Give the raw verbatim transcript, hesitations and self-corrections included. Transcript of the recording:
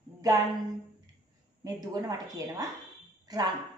ගන්. මේ දුවනවට කියනවා රන්.